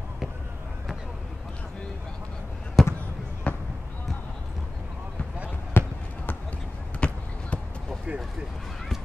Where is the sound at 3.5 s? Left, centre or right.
Left.